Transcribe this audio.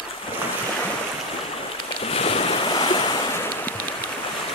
(no speech)